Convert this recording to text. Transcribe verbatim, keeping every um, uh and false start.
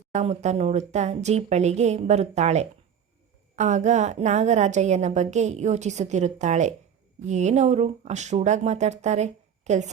ಸುತ್ತಮುತ್ತ ನೋಡುತ್ತಾ ಜೀಪ್ ಬಳಿಗೆ ಬರುತ್ತಾಳೆ. ಆಗ ನಾಗರಾಜಯ್ಯನ ಬಗ್ಗೆ ಯೋಚಿಸುತ್ತಿರುತ್ತಾಳೆ. ಏನವರು ಅಷ್ಟು ರೂಡಾಗಿ ಮಾತಾಡ್ತಾರೆ, ಕೆಲಸ.